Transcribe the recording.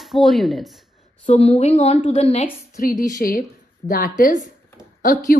4 units. So moving on to the next 3D shape, that is a cube.